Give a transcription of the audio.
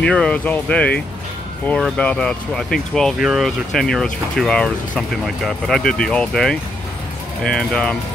Euros all day, or about I think 12 euros or 10 euros for 2 hours or something like that. But I did the all day, and